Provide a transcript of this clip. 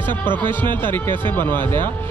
सब प्रोफेशनल तरीके से बनवा दिया।